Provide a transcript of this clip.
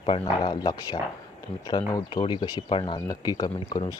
पळणारा लक्षा. तर मित्रांनो, जोडी कशी पळणार नक्की कमेंट करून.